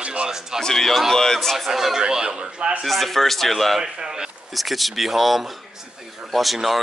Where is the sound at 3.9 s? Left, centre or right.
Centre.